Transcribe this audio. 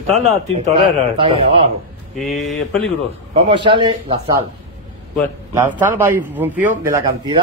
Está la tintorera. Está ahí abajo. Y es peligroso. ¿Cómo sale la sal? Bueno. La sal va en función de la cantidad.